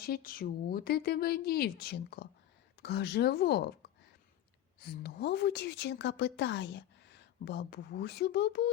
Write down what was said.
Чути тебе, дівчинко, каже вовк. Знову дівчинка питає: "Бабусю, бабусю.